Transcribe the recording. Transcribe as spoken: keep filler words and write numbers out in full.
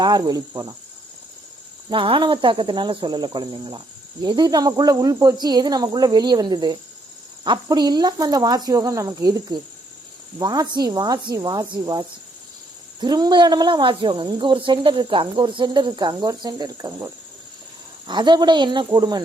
யார் வெளியே போனா? நான் ஆணவ தாக்கத்தினால சொல்லலை குழந்தைங்களா. எது நமக்குள்ள உள் போச்சு, எது நமக்குள்ள வெளியே வந்தது? அப்படி இல்லாம அந்த வாசியோகம் நமக்கு எதுக்கு? வாசி வாசி வாசி வாசி, திரும்ப இடமெல்லாம் வாசியோகம். இங்க ஒரு சென்டர் இருக்கு, அங்க ஒரு சென்டர் இருக்கு, அங்க ஒரு சென்டர் இருக்கு, அங்க ஒரு. அதை விட என்ன கொடுமை?